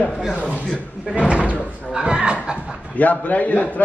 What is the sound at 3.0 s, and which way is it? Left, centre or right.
Speech, left.